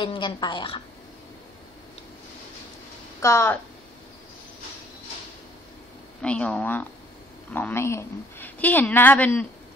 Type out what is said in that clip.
กันไปอะค่ะ ก็ ไม่รู้อะ มองไม่เห็น ที่เห็นหน้าเป็น